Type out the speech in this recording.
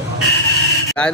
काय?